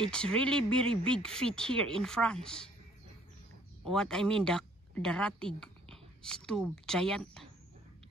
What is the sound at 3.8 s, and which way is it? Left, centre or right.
A woman's voice, centre.